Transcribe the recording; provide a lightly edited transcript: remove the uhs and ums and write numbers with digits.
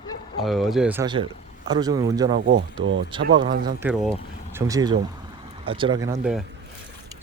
어제 사실 하루 종일 운전하고 또 차박을 한 상태로 정신이 좀 아찔하긴 한데.